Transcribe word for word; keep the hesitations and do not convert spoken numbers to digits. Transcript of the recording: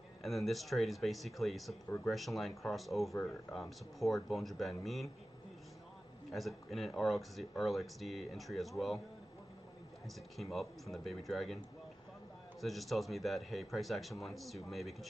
And then this trade is basically a regression line crossover um, support Bollinger Band mean, as it in an R L X D, R L X D entry as well, as it came up from the baby dragon. So it just tells me that, hey, price action wants to maybe